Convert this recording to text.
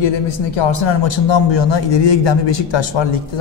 Elemesindeki Arsenal maçından bu yana ileriye giden bir Beşiktaş var. Ligde.